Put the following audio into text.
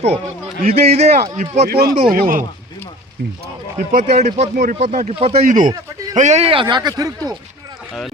ಇದೆ ಇದೆ 21, 22, 23, 24, 25. ಅಯ್ಯಯ್ಯ, ಅದು ಯಾಕೆ ತಿರುಗ್ತು?